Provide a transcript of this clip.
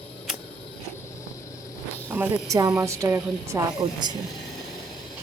আমাদের চা মাস্টার এখন চা করছে।